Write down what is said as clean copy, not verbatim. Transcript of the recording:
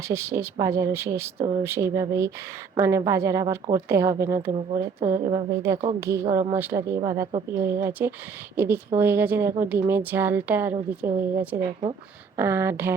মাসের শেষ, বাজারও শেষ, তো সেইভাবেই মানে বাজার আবার করতে হবে নতুন করে। তো এভাবেই দেখো ঘি গরম মশলা দিয়ে বাঁধাকপি হয়ে গেছে। এদিকে হয়ে গেছে দেখো ডিমের ঝালটা, আর ওদিকে হয়ে গেছে দেখো।